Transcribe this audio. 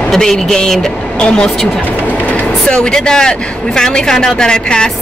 The baby gained almost 2 pounds. So we did that. We finally found out that I passed.